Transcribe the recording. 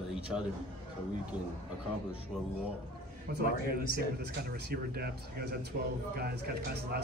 Each other so we can accomplish what we want. What's it like being on a team with this kind of receiver depth? You guys had 12 guys catch passes last